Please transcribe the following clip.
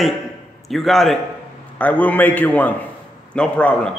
You got it. I will make you one. No problem.